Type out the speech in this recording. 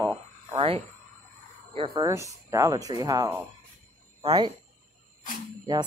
Right? Your first Dollar Tree haul, right? Y'all.